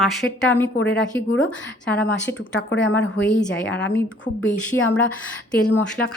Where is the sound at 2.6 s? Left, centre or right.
Left.